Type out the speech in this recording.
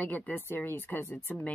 Get this series because it's amazing.